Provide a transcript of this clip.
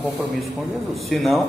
Compromisso com Jesus. Senão,